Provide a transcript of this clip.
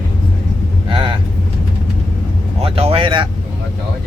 อ๋อเจาะไว้ให้แล้ว ผมก็เจาะ